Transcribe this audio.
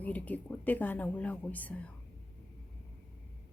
이렇게 꽃대가 하나 올라오고 있어요.